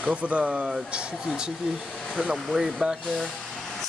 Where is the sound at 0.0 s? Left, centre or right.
Right.